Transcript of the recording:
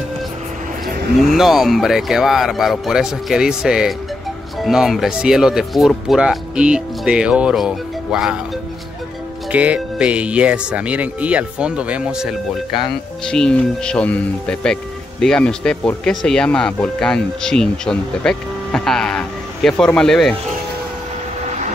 No, hombre, qué bárbaro. Por eso es que dice, no, hombre, cielos de púrpura y de oro. Wow. Qué belleza. Miren, y al fondo vemos el volcán Chinchontepec. Dígame usted, ¿por qué se llama volcán Chinchontepec? ¿Qué forma le ve?